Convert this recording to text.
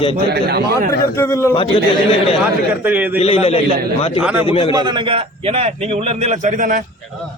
மாற்று கருத்து எதுவுமே கிடையாது. மாற்று கருத்து எது? இல்ல இல்ல இல்ல இல்ல, மாற்று கருத்து ஆனா எதுவுமே கிடையாது. முத்துக்குமாரனுங்க, ஏன்னா நீங்க உள்ள இருந்தீங்களா சரிதானே?